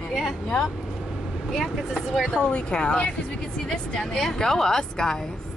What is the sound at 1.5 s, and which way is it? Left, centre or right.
Speech, centre.